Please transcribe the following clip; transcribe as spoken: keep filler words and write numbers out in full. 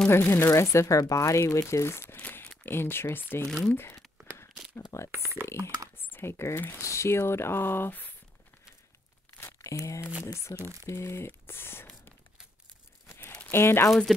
Than the rest of her body, which is interesting. Let's see. Let's take her shield off and this little bit. And I was